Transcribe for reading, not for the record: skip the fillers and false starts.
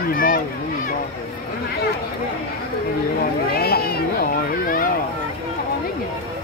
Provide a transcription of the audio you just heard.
Nhìn bo rồi, nó nhìn bo rồi. Cái gì bo gì nó lặn dưới rồi, thấy chưa? To thế nhỉ?